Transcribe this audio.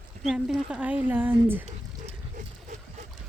Yan, pinaka-island.